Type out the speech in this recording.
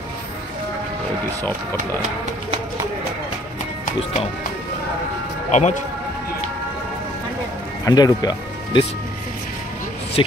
बहुत ही सॉफ्ट कपड़ा है। पूछता हूँ how much? 100 रुपया। दिस.